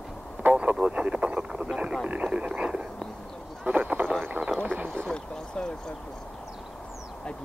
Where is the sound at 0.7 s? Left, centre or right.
Centre.